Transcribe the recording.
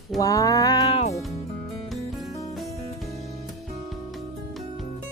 Wow.